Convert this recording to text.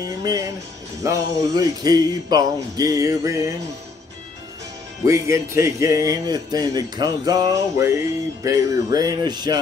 As long as we keep on giving, we can take anything that comes our way, baby, rain or shine.